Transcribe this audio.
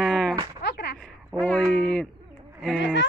Hoy.